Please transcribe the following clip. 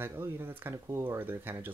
Like, oh, you know, that's kind of cool, or they're kind of just